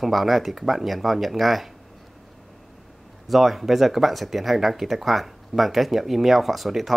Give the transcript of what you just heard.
Thông báo này thì các bạn nhấn vào nhận ngay. Rồi, bây giờ các bạn sẽ tiến hành đăng ký tài khoản bằng cách nhập email hoặc số điện thoại.